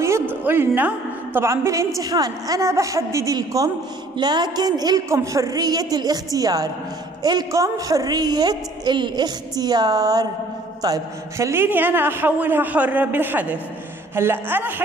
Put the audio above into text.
قلنا طبعا بالامتحان أنا بحدد لكم، لكن لكم حرية الاختيار، لكم حرية الاختيار. طيب خليني أنا أحولها حرة بالحذف. هلأ أنا.